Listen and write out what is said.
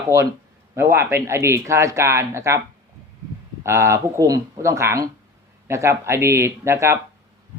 คนไม่ว่าเป็นอดีตข้าราชการนะครับ ผู้คุมผู้ต้องขัง นะครับ อดีตนะครับ